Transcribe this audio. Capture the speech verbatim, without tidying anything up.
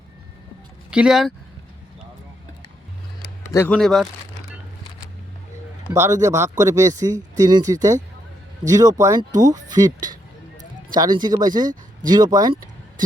Clear? দেখুন, এবার বারো দিয়ে ভাগ করে পেয়েছি তিন ইঞ্চিতে zero point two fit, চার ইঞ্চিকে পাইছি জিরো পয়েন্ট।